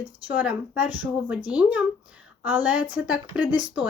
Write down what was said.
Вчора першого водіння, але це так предісторія.